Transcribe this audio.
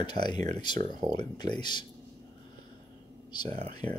Tie here to sort of hold it in place. So here,